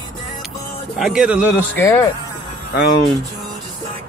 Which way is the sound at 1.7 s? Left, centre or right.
Centre.